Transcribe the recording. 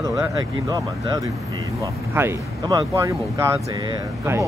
度咧，見到阿文仔有段片喎。咁啊，關於無家者，咁。